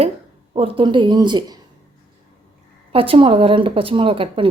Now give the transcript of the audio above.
ஒரு துண்டு இஞ்சி, பச்சை மிளகா 2 பச்சை மிளகா கட் பண்ணி.